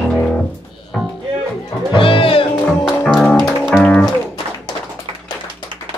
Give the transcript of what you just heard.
Yeah.